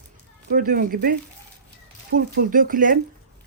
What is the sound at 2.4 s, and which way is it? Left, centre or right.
Speech, right.